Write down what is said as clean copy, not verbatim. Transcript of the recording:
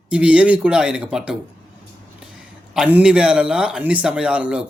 ఇవి ఏవి కూడా ఆయనకు పట్టవు. అన్ని వేళలా అన్ని సమయాలలో.